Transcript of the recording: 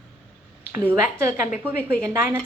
หรือแวะเจอกันไปพูดไปคุยกันได้นะ